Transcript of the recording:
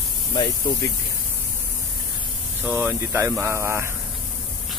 May tubig. So hindi tayo makaka